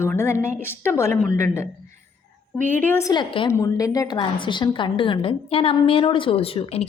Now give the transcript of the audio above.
അതുകൊണ്ട് തന്നെ ഇഷ്ടം പോലെ മുണ്ടുണ്ട്. വീഡിയോസിലൊക്കെ മുണ്ടിന്റെ ട്രാൻസിഷൻ കണ്ട് കണ്ട് ഞാൻ അമ്മേനോട് ചോദിച്ചു, എനിക്ക്.